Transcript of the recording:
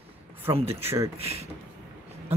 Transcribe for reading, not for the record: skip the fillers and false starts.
From the church.